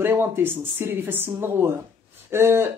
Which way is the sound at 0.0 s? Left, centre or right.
Right.